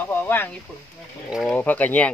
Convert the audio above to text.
พอว่างอยู่พุ่น โอ้ ผักกะแยง